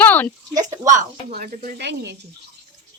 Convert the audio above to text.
Just wow. বড় তেঁতুলটাই নিয়েছি।